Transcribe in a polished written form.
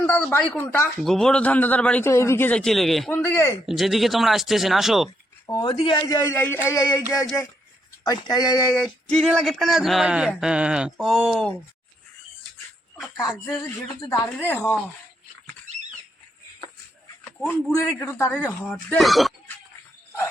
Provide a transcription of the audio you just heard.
তার বাড়ি কোনটা? গোবর্ধন দাদার বাড়িতে এদিকে যাইতে লেগে। কোন দিকে? যেদিকে তোমরা আসতেছেন, আসো। ওদিকে, এই যে এই এই এই এই এই যে এই যে ওই এই এই এই এই টিনেলা গেট কানে আছে? হ্যাঁ। ও কাজে গেটতে দাঁড়িয়ে রে হ, কোন বুড়ের গেটে দাঁড়িয়ে রে হ দে।